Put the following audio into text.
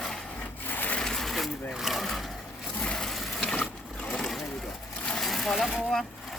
เป็นแรง เดี๋ยวผมให้ดีกว่า พอแล้วพอ